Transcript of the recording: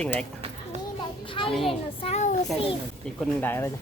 สิ่งเล็ก นี่ได้ไข่ไดโนเสาร์สิ อีกคนหนึ่งได้อะไร